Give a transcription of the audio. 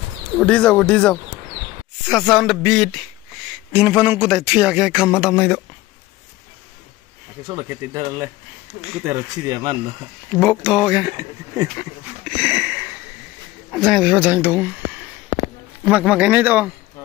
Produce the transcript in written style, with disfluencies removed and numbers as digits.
Udi jao, udi jao. Sasa on the beat. Din pho nung kutai thuya khe khamma tam nai do. Akhe solo khe tin tha le. Kutai rao chiri ya man no. Bok to khe. Jang pho jang tong. Mak mak nai do.